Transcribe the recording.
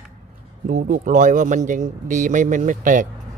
ดูลูกลอยว่ามันยังดีไหมมันไม่แตก